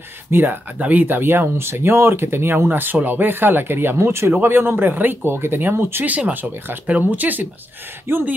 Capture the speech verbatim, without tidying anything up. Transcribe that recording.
Mira, David, había un señor que tenía una sola oveja, la quería mucho, y luego había un hombre rico que tenía muchísimas ovejas, pero muchísimas. Y un día